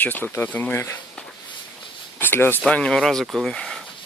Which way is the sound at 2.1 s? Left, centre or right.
Left.